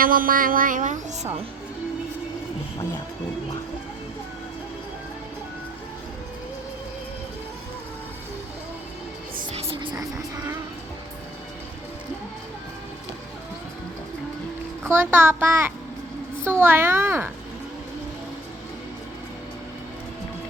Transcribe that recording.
มามามามาสอง บอกว่าอย่าพูดว่ะ คนต่อไป สวยอ่ะ